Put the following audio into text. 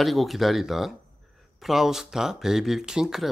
기다리고 기다리던 프라우스타 베이비 킹크랩.